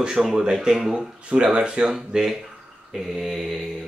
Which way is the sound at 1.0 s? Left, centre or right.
Right.